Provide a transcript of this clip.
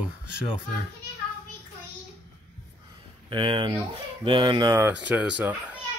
Shelf there. And then check this out.